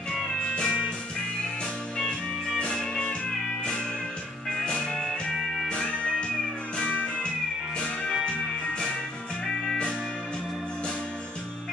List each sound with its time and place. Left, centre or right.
0.4 s music: left
2.0 s music: centre
4.6 s music: centre
5.7 s music: left
8.3 s music: left